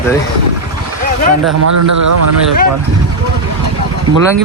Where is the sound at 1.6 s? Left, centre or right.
Right.